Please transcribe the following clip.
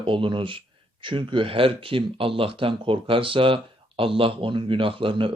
Olunuz. Çünkü her kim Allah'tan korkarsa Allah onun günahlarını.